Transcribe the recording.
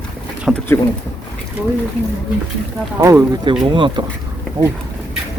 잔뜩 찍어놓고. 아우, 여기 너무 났다. 어우.